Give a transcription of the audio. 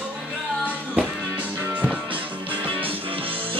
(no speech)